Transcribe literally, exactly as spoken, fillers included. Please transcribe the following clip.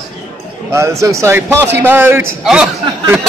Uh, there's also party mode. Oh.